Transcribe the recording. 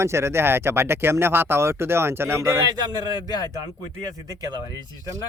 ছেড়ে দেখা। আচ্ছা, বাড়িটা কেমনে ফাতাও একটু দেওয়া হচ্ছে না আমরা? এইটাই আজ আপনারা দেখাইতো, আমি কইতেই আছি, দেখে যাবেন এই সিস্টেমটা।